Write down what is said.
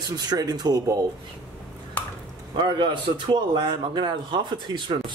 Them straight into a bowl. Alright guys, so to our lamb, I'm going to add half a teaspoon of